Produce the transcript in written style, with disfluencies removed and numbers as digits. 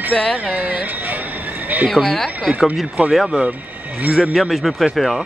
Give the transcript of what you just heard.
Super. Et voilà, quoi. Et comme dit le proverbe, je vous aime bien mais je me préfère. Hein.